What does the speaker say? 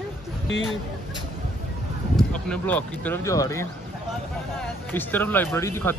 अपने ब्लॉक की तरफ जा रहे हैं। इस तरफ लाइब्रेरी दिखाते।